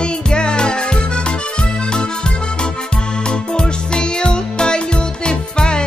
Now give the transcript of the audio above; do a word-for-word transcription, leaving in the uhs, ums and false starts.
Ninguém. Pois se eu tenho defeito.